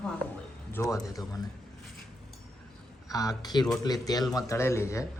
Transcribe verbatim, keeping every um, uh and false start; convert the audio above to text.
જોવા દે તો મને. આ આખી રોટલી તેલમાં તળેલી છે.